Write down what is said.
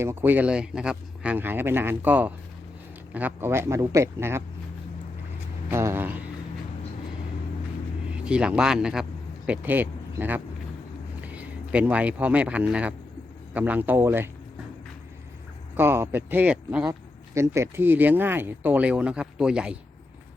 มาคุยกันเลยนะครับ ห่างหายกันไปนานก็ นะครับ ก็แวะมาดูเป็ดนะครับ ที่หลังบ้านนะครับ เป็ดเทศนะครับ เป็นวัยพ่อแม่พันธุ์นะครับ กำลังโตเลย ก็เป็ดเทศนะครับ เป็นเป็ดที่เลี้ยงง่ายโตเร็วนะครับ ตัวใหญ่